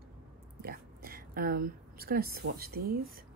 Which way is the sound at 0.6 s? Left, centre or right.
Right.